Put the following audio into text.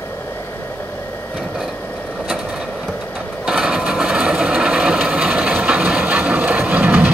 (no speech)